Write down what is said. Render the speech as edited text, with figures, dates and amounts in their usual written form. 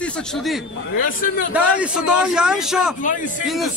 Tisoč ljudi. Dali so dol Janšo in.